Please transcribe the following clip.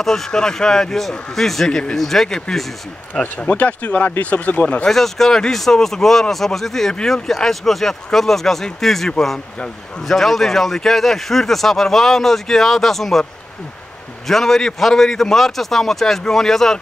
اتھ حظ چھُ کران شاید یہِ JKPCC۔ اچھا۔ وۄنۍ کیٛاہ چھِو تُہۍ وَنان ڈی صٲبَس تہٕ گورنر؟ أسۍ حظ چھِ کران ڈی صٲبَس تہٕ گورنر صٲبَس یِتُے اپیٖل کہِ اَسہِ گوٚژھ یَتھ کٔدلَس گژھٕنۍ تیزی پَہَن، جلدی جلدی، کیٛازِ اَسہِ شُرۍ تہِ سفر، وۄنۍ آو نہٕ حظ کینٛہہ، آو دسمبر، جنؤری، فروری تہٕ مارچَس تامَتھ چھُ اَسہِ بِہُن یَزار۔